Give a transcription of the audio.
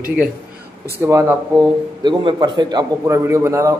ठीक है। उसके बाद आपको देखो मैं परफेक्ट आपको पूरा वीडियो बना रहा हूँ।